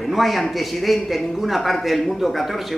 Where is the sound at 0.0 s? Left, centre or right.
Centre.